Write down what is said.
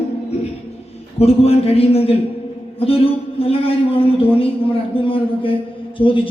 കൊടുക്കുവാൻ കഴിയുന്നെങ്കിൽ അതൊരു നല്ല കാര്യമാണെന്ന് തോന്നി. നമ്മുടെ അഡ്മിന്മാരോടൊക്കെ ചോദിച്ചു.